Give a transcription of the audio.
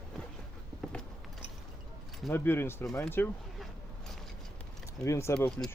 Набір інструментів. Він в себе включає.